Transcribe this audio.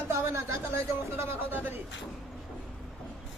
হবে না, যা চাল হয়েছে মশলাটা মাখাও তাড়াতাড়ি।